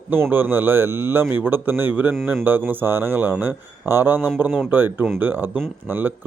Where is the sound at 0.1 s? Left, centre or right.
Centre.